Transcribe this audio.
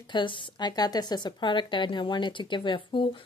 Because I got this as a product and I wanted to give it a full